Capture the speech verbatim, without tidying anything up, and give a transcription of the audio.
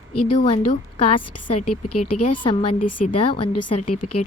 ಇದು ಒಂದು ಕಾಸ್ಟ್ ಸರ್ಟಿಫಿಕೇಟ್ಗೆ ಸಂಬಂಧಿಸಿದ ಒಂದು ಸರ್ಟಿಫಿಕೇಟ್.